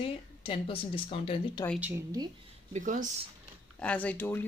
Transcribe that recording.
10% discount అనేది try చేయండి, because as I told.